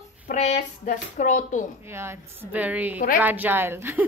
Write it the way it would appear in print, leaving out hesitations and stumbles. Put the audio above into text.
Press the scrotum. Yeah, it's very Correct? Fragile.